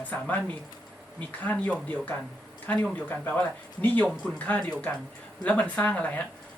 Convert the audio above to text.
สามารถ มีค่านิยมเดียวกัน ค่านิยมเดียวกันแปลว่าอะไร นิยมคุณค่าเดียวกัน แล้วมันสร้างอะไรฮะ